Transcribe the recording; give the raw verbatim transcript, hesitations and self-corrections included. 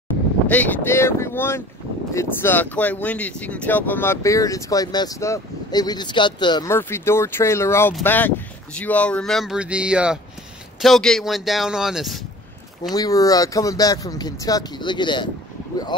Hey, good day, everyone. It's uh, quite windy, as you can tell by my beard. It's quite messed up. Hey, we just got the Murphy door trailer all back. As you all remember, the uh, tailgate went down on us when we were uh, coming back from Kentucky. Look at that. We